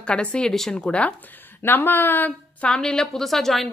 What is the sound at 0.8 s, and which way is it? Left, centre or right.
Speech, left.